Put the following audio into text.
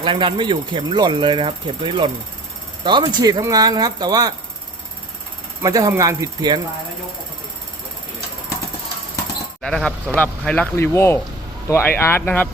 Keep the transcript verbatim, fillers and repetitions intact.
แรงดันไม่อยู่เข็มหล่นเลยนะครับ เข็มตัวนี้หล่น แต่ว่ามันฉีดทำงานนะครับ แต่ว่ามันจะทำงานผิดเพี้ยน แล้วนะครับสำหรับ Hilux Revo ตัว iArt นะครับ